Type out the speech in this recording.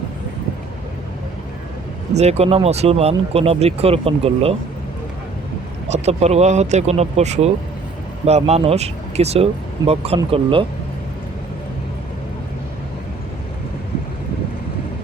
যে কোনো মুসলমান কোনো বৃক্ষরোপণ করল, অতঃপর উহা হতে কোনো পশু বা মানুষ কিছু ভক্ষণ করল।